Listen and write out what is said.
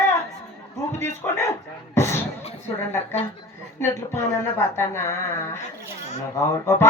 Tube తీసుకోండి. చూడండి అక్క, నట్లు పానన్న బాతానా.